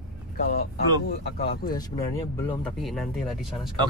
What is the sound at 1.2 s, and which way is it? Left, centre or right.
Speech, left.